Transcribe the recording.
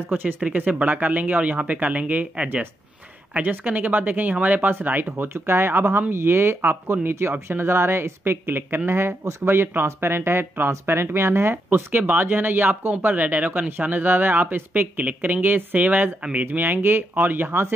कुछ इस तरीके से बड़ा कर लेंगे और यहाँ पे कर लेंगे एडजस्ट। एडजस्ट करने के बाद देखें हमारे पास राइट हो चुका है। अब हम ये आपको नीचे ऑप्शन नजर आ रहा है, इस पर क्लिक करना है। उसके बाद ये ट्रांसपेरेंट है, ट्रांसपेरेंट में आना है। उसके बाद जो है ना ये आपको ऊपर रेड एरो का निशान नजर आ रहा है, आप इस पर क्लिक करेंगे, save as image में आएंगे और यहाँ से।